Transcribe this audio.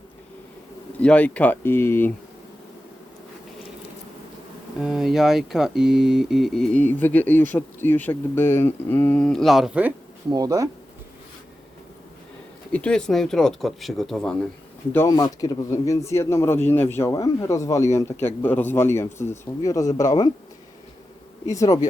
Jajka i już jak gdyby larwy młode. I tu jest na jutro odkład przygotowany do matki, więc jedną rodzinę wziąłem, rozwaliłem, tak jakby rozwaliłem w cudzysłowie, rozebrałem i zrobię.